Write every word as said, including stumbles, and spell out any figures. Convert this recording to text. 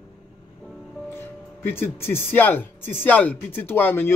Pitit Tisyal, Tisyal, pitit ou a men.